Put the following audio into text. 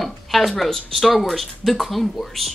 Hasbro's Star Wars The Clone Wars.